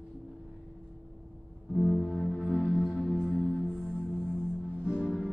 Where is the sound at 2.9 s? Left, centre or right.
Left.